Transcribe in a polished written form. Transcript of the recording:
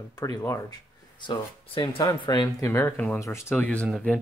Pretty large. So same time frame, the American ones were still using the